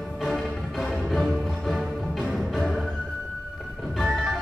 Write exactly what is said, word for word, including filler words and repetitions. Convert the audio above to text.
(no speech)